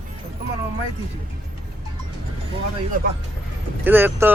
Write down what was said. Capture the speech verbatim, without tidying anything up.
तर तुम्हाला माहितीच आहे. हो, आता इथं पा, तिथं एक तर.